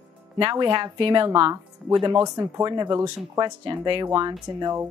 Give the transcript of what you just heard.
Now we have female moths with the most important evolution question. They want to know